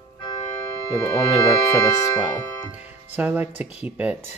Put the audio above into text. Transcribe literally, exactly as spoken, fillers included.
It will only work for the swell. So I like to keep it.